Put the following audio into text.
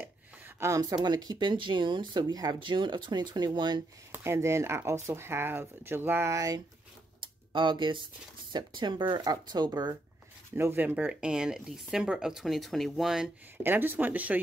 So I'm going to keep in June. So we have June of 2021, and then I also have July, August, September, October, November, and December of 2021. And I just wanted to show you.